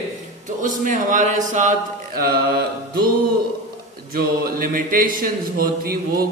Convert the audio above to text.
तो उसमें हमारे साथ दो जो लिमिटेशंस होती वो।